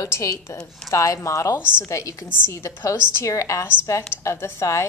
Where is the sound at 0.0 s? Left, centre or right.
Left.